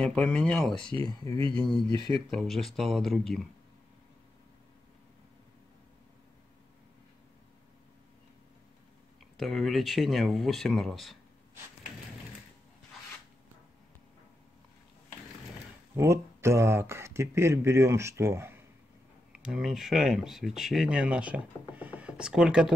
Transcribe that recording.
Поменялось, и видение дефекта уже стало другим. Это увеличение в 8 раз. Вот так. Теперь берем что? Уменьшаем свечение наше. Сколько тут?